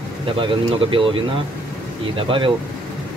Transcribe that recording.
Добавил немного белого вина и добавил